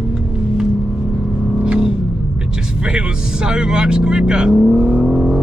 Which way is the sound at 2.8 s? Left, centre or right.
Right.